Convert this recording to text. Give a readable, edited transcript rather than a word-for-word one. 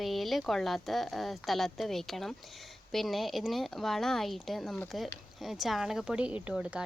വെയിൽ കൊള്ളാത്ത സ്ഥലത്ത് വെക്കണം. പിന്നെ ഇതിന് വളമായിട്ട് നമുക്ക് ചാണകപ്പൊടി ഇട്ട് കൊടുക്കാം.